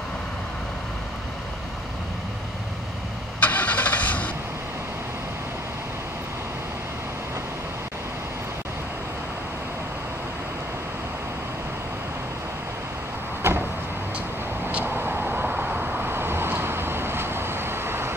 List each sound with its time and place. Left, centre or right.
3.3 s vehicle: left
13.4 s vehicle: right
14.9 s vehicle: right